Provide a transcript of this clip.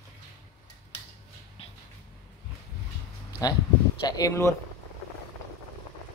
Đấy, chạy êm luôn.